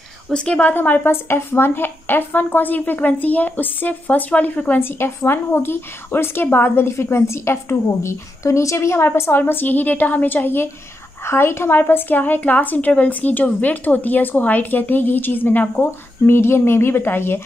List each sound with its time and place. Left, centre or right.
0.3 s a woman's voice: centre
0.7 s a woman's voice: left
4.8 s a woman's voice: left
16.3 s a woman's voice: left